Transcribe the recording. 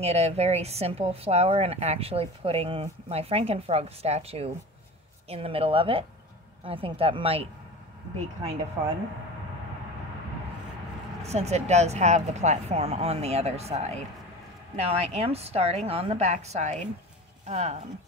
It a very simple flower and actually putting my Frankenfrog statue in the middle of it. I think that might be kind of fun since it does have the platform on the other side. Now I am starting on the back side.